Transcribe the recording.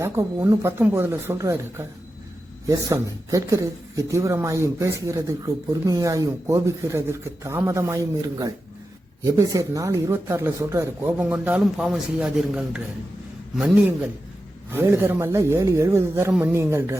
யாக்கோபு 1:19 சொல்றாரு, எஸ் சுவாமி, கேட்கிறதுக்கு தீவிரமாயும் பேசுகிறதுக்கு பொறுமையாயும் கோபிக்கிறதற்கு தாமதமாயும் இருங்கள். எபேசியர் 4:26 சொல்றாரு, கோபம் கொண்டாலும் பாவம் செய்யாதீர்கள்ன்றாரு. மன்னியுங்கள், 7 தரம் அல்ல 7 70 தரம் மன்னியுங்கள்ன்றார்.